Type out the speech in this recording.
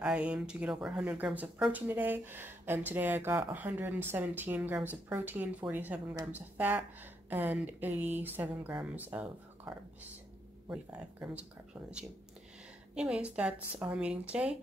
I aim to get over 100 grams of protein a day, and today I got 117 grams of protein, 47 grams of fat, and 87 grams of carbs. 45 grams of carbs, one of the two. Anyways, that's all I'm eating today.